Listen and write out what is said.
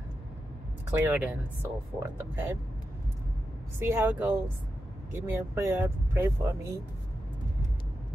Clear it and so forth, okay? See how it goes. Give me a prayer. Pray for me.